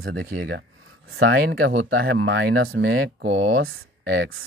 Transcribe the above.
से देखिएगा, साइन का होता है माइनस में कॉस एक्स।